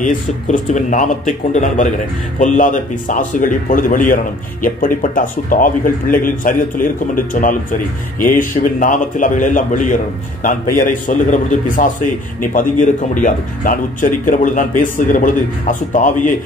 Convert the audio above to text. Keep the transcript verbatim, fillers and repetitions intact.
இயேசு கிறிஸ்துவின் நாமத்தை கொண்டு நான் வருகிறேன். பொல்லாத பிசாசுகள் இப்பொழுது வெளியேறணும். எப்படிப்பட்ட அசுத்த ஆவிகள் பிள்ளைகளின் சரீரத்தில் இருக்கும் என்று சொன்னாலும் சரி, இயேசுவின் நாமத்தில் அவைகள் எல்லாம் வெளியேறணும். நான் பெயரை சொல்லுகிற பொழுது பிசாசை நீ பதுங்கி இருக்க முடியாது. நான் உச்சரிக்கிற பொழுது, நான் பேசுகிற பொழுது அசுத்த ஆவியே.